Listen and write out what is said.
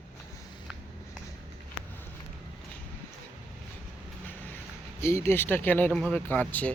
এই দেশটা কেন এরমভাবে কাঁদছে?